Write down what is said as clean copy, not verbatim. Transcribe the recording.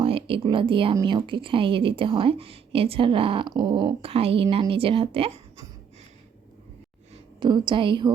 এগুলো দিয়ে আমি ওকে খাইয়ে দিতে হয়, এছাড়া ও খাই না নিজের হাতে। তো যাই হোক।